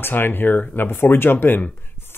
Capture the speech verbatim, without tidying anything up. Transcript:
Hein here. Now before we jump in,